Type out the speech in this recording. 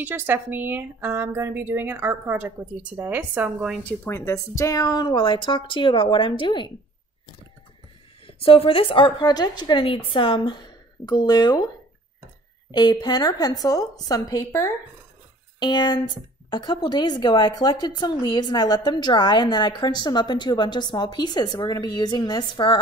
Teacher Stephanie. I'm going to be doing an art project with you today, so I'm going to point this down while I talk to you about what I'm doing. So for this art project, you're going to need some glue, a pen or pencil, some paper, and a couple days ago I collected some leaves and I let them dry, and then I crunched them up into a bunch of small pieces. So we're going to be using this for our